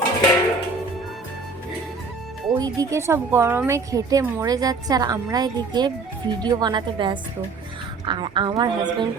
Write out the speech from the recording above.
ওইদিকে সব গরমে খেটে মরে যাচ্ছে, আর আমরা এদিকে ভিডিও বানাতে ব্যস্ত। আর আমার হাজব্যান্ড।